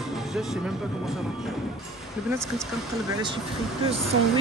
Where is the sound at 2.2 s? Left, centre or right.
Centre.